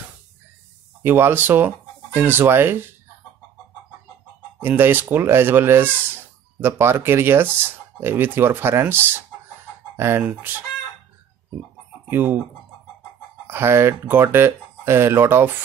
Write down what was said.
You also enjoy in the school as well as the park areas with your friends, and you had got a lot of